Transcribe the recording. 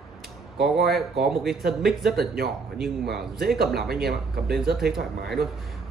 Có một cái thân mic rất là nhỏ nhưng mà dễ cầm lắm anh em ạ, cầm lên rất thấy thoải mái luôn.